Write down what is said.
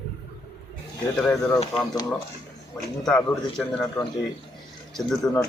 Greater Hyderabad ప్రాంతంలో మరి ఇంత అభివృద్ధి చెందుతున్న.